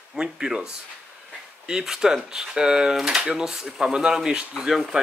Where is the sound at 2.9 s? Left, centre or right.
Centre.